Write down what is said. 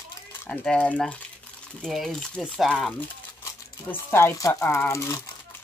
And then there is this type of